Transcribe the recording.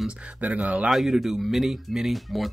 That are going to allow you to do many, many more.